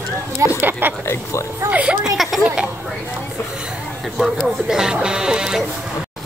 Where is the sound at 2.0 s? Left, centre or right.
Centre.